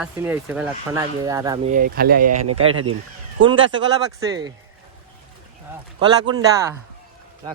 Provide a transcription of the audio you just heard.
আসিনি আইছে মেলাক্ষণ আগে, আর আমি এই খালি আইয়া এখানে কাইঠা দিন। কোন গাছে কলা পাকছে? কলা কোনটা?